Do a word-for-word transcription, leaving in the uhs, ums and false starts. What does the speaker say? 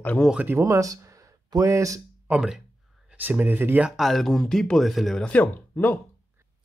Algún objetivo más, pues, hombre, se merecería algún tipo de celebración, ¿no?